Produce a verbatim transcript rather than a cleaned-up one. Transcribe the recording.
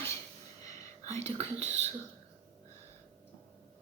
Ay, döküldü su.